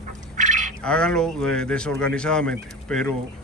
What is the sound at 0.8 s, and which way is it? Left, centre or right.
Speech, centre.